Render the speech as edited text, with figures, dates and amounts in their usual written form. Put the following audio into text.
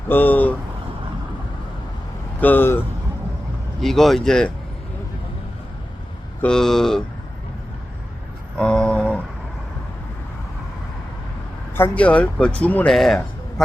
이거 이제 판결 그 주문에.